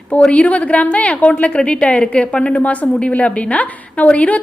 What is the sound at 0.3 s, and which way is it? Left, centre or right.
A woman's voice, left.